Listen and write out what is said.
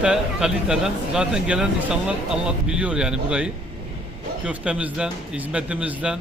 Kaliteden zaten gelen insanlar anlat biliyor yani burayı. Köftemizden, hizmetimizden.